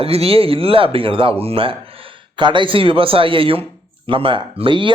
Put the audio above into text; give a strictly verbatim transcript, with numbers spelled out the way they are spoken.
தகுதியே இல்லை அப்படிங்கிறதா உண்மை. கடைசி விவசாயியையும் நம்ம மெய்ய.